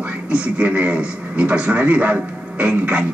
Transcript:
Y si tienes mi personalidad, encantado.